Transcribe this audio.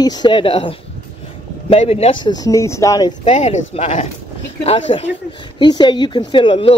He said, maybe Nestor's knee's not as bad as mine. I said, he said you can feel a little.